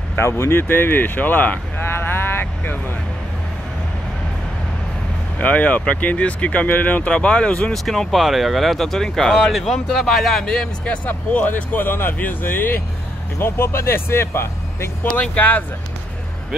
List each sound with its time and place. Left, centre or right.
0.1 s speech: left
2.0 s vehicle: left
5.4 s speech: left
7.7 s speech: centre
10.4 s speech: centre
11.1 s speech: left
13.4 s speech: left
15.1 s speech: left